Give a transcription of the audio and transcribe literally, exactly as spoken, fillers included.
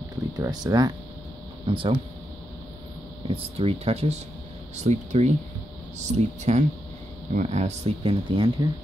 Delete the rest of that. And so it's three touches. Sleep three, sleep ten. I'm gonna add a sleep in at the end here.